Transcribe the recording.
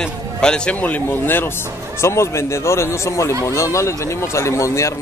Parecemos limosneros. Somos vendedores, no somos limosneros. No les venimos a limosnear.